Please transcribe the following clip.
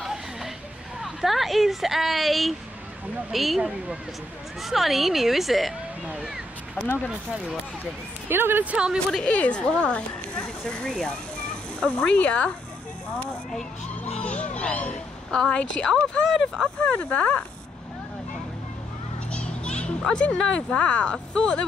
That is a... I'm not going to tell you what it is. It's not an emu, is it? No. I'm not going to tell you what it is. You're not going to tell me what it is? No. Why? Because it's a rhea. A rhea? R-H-E-A. R-H-E. Oh, I've heard of that. I didn't know that. I thought there